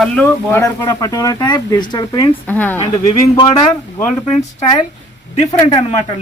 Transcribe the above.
పళ్ళు border కూడా patola type, digital prints and weaving border, gold print style different అన్నమాట.